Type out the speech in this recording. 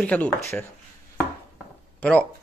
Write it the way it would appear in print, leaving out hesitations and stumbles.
Dolce. Però.